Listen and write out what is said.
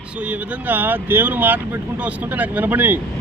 So ఈ విధంగా దేవుని మాటలు పెట్టుకుంటూ వస్తుంటే నాకు వినపడి.